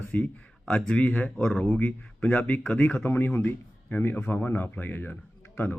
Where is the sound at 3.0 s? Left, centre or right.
Left.